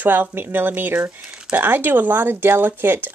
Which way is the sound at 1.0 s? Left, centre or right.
Centre.